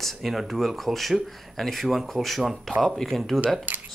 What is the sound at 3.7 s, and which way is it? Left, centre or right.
Speech, right.